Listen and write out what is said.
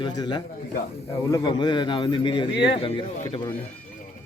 வெளிச்சத்தில் உள்ளே போகும்போது நான் வந்து மீதி வந்து காமிக்கிறேன். கிட்ட போகிறேன்.